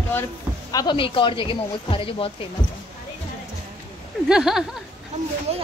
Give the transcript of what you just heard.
और अब हम एक और जगह मोमोज खा रहे हैं जो बहुत फेमस है। हम मोमोज।